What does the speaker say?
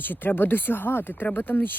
Чи треба досягати, треба там.